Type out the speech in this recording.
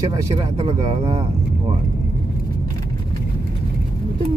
Sira-sira talaga nga. What? Ito.